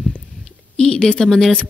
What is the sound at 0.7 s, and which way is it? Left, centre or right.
Speech, left.